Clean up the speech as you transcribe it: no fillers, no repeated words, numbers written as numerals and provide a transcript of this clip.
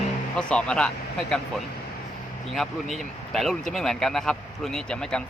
ทดสอบมาละไม่กันฝน จริงครับรุ่นนี้แต่ละรุ่นจะไม่เหมือนกันนะครับ รุ่นนี้จะไม่กัน